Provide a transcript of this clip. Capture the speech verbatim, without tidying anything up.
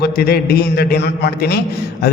ಗೊತ್ತಿದೆ, ಡಿ ಇಂದ ಡಿನೋಟ್ ಮಾಡ್ತೀನಿ.